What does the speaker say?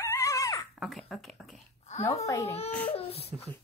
Okay, okay, okay. No fighting.